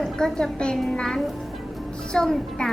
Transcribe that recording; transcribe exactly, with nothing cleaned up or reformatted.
ก็จะเป็นร้าน ส้มตำ